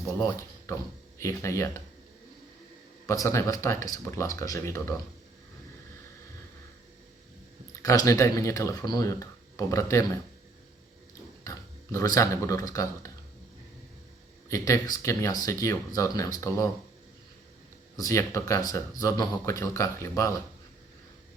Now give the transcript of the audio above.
Болоті, тому їх не є. Пацани, вертайтеся, будь ласка, живі додому. Кожний день мені телефонують побратими, там, друзі, не буду розказувати. І тих, з ким я сидів за одним столом, як то каже, з одного котілка хлібали.